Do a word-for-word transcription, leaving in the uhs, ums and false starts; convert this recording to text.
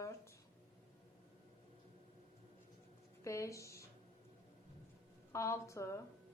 dört, beş, altı.